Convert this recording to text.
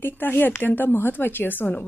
नैतिकता ही अत्यंत महत्वाची असून.